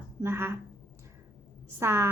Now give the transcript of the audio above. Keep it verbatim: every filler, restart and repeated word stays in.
นะคะ